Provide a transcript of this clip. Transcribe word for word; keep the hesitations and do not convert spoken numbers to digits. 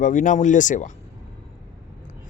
विनामूल्य सेवा.